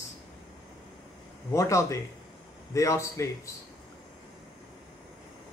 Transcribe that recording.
What are they? They are slaves.